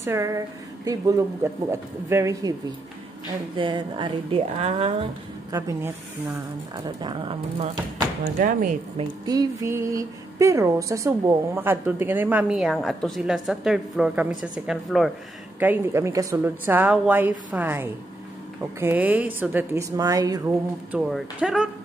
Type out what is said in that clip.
Sir, table bugat-bugat, very heavy. And then, ari di ang cabinet na ara da ang amon mga gamit. May TV. Pero sa subong, makadto di kay Mami Yang, ato sila sa third floor, kami sa second floor. Kay hindi kami kasulod sa wifi. Okay, so that is my room tour. Charot!